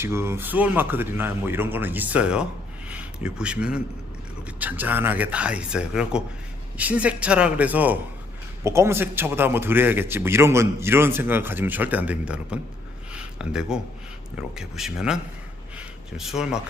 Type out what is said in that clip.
지금 swirl 마크들이나 뭐 이런 거는 있어요. 여기 보시면은 이렇게 잔잔하게 다 있어요. 그래갖고 흰색 차라 그래서 뭐 검은색 차보다 뭐 덜 해야겠지 뭐 이런 건 이런 생각을 가지면 절대 안 됩니다, 여러분. 안 되고 이렇게 보시면은 지금 swirl 마크.